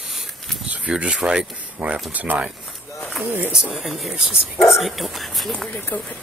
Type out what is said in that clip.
So if you would just write what happened tonight. The only reason I'm here is just because I don't have anywhere to go.